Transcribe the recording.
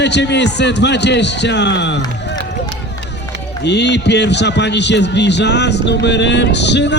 Trzecie miejsce 20. I pierwsza pani się zbliża z numerem 13.